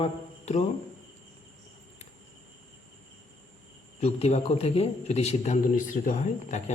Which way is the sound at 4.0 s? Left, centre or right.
Left.